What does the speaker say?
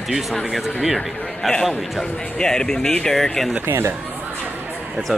Do something as a community. Have fun with each other. Yeah, it'll be me, Dirk, and the panda. That's